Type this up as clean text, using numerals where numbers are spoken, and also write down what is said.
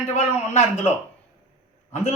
వాళ్ళు ఉన్నారు ఇందులో.